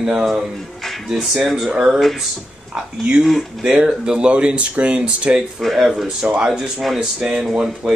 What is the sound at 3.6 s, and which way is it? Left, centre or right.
Speech, centre.